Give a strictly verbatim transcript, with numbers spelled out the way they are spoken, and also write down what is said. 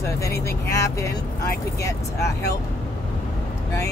So if anything happened, I could get uh, help, right?